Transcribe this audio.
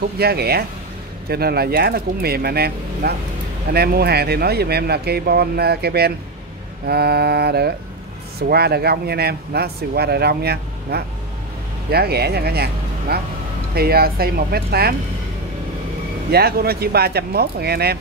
Khúc giá rẻ cho nên là giá nó cũng mềm anh em. Đó, anh em mua hàng thì nói giùm em là cây bon, cây ben Squadron nha anh em. Đó, Squadron nha. Đó, giá rẻ nha cả nhà. Đó thì xây 1m8, giá của nó chỉ 301 rồi nghe anh em.